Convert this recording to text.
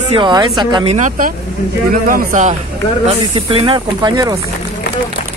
A esa caminata y nos vamos a disciplinar, compañeros.